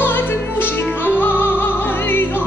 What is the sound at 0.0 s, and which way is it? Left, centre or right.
Music, left.